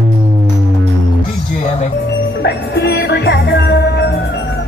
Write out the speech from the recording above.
DJ MX. बत्ती बुझा दो।